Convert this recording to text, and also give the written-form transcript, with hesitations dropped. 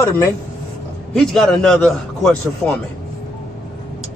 He's got another question for me.